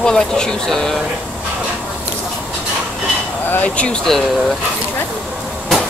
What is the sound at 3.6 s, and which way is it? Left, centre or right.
Speech, centre.